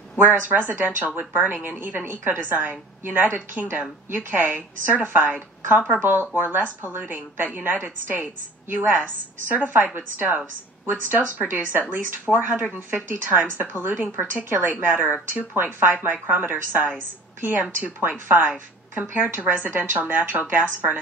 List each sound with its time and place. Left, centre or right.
0.2 s a woman's voice: right